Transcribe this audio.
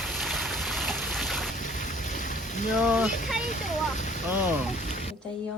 안녕. 칼도 와. 어. 맞아요.